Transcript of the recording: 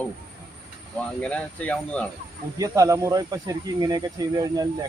അപ്പോൾ അങ്ങനെ ചെയ്യാവുന്നതാണ്. പുതിയ തലമുറ ഇപ്പൊ ശരിക്കും ഇങ്ങനെയൊക്കെ ചെയ്തു കഴിഞ്ഞാൽ.